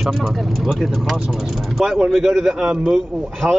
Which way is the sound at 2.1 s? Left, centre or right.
Centre.